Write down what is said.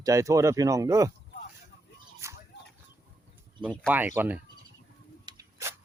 ใจโทษเด้อพี่น้องเด้อ เบิ่งป้ายก่อนนี่